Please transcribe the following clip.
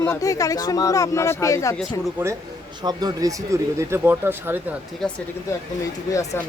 মধ্যে এই কালেকশনগুলো আপনারা পেয়ে যাচ্ছেন। শুরু করে সব ধরনের ড্রেসই তৈরি করে। এটা বড়টা 3.5 হাত, ঠিক আছে? এটা কিন্তু একদম এইটুকুই আছে, আর।